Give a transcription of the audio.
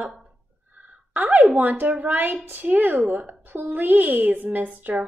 I want a ride too, please, Mr.